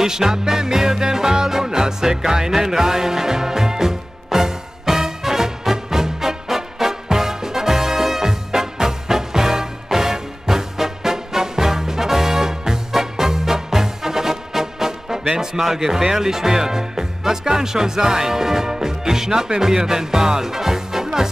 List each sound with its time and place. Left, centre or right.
0.0 s music: centre